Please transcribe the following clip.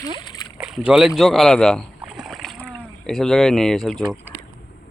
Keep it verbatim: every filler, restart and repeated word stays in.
জলের জোক আলাদা, এসব জায়গায় নেই এসব জোক।